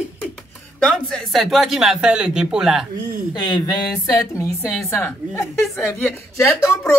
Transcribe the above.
Donc, c'est toi qui m'as fait le dépôt là. Oui. Et 27 500. Oui. C'est bien. J'ai ton